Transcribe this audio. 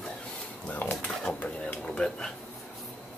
Well, I'll bring it in a little bit.